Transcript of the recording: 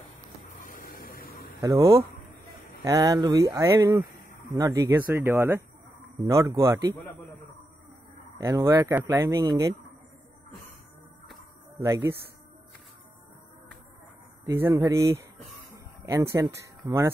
Hello, and I am in not Dirgheswari Devalaya, not Guwahati, and we are climbing again like this. This is a very ancient monastery.